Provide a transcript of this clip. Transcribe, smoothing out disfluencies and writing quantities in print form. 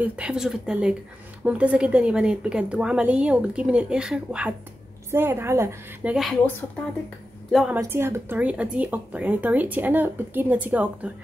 وتحفظه في التلاجة. ممتازة جدا يا بنات بجد، وعملية وبتجيب من الآخر، وهتساعد على نجاح الوصفة بتاعتك لو عملتيها بالطريقة دي أكتر. يعني طريقتي أنا بتجيب نتيجة أكتر.